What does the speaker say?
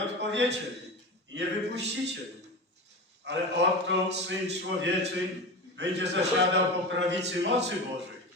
Odpowiecie mi i nie wypuścicie mnie. Ale oto Syn Człowieczy będzie zasiadał po prawicy mocy Bożej.